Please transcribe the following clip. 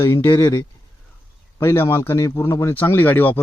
Interior आहे. पहिल्या मालकाने पूर्णपणे चांगली गाडी वापर.